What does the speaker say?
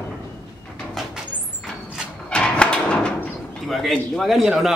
Ni wageni anaona.